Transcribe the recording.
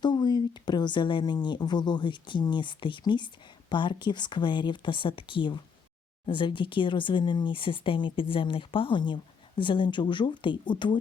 Використовують при озелененні вологих тіністих місць, парків, скверів та садків. Завдяки розвиненій системі підземних пагонів зеленчук жовтий утворює.